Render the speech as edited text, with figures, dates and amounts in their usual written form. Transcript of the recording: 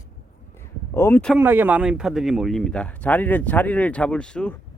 엄청나게 많은 인파들이 몰립니다. 자리를 잡을 수